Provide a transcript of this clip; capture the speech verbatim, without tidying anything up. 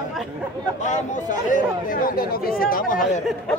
Vamos a ver de dónde nos visitamos, a ver.